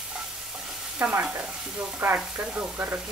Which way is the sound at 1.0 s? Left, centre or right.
Right.